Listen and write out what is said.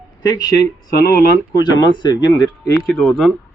Tek şey sana olan kocaman sevgimdir. İyi ki doğdun.